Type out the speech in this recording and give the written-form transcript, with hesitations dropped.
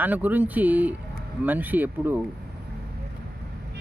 దాని గురించి మనిషి ఎప్పుడు.